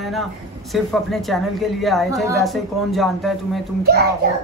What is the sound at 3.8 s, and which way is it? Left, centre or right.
Child singing, right.